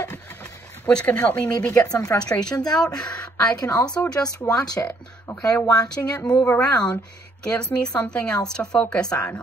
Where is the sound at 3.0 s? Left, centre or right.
Centre.